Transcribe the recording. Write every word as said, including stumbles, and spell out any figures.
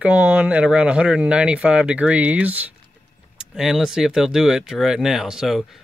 On at around a hundred ninety-five degrees, and let's see if they'll do it right now. So.